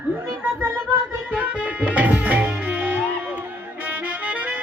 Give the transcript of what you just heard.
ನಿನ್ನ ಸಲುವಾಗಿ ಕೆಟ್ಟೆ.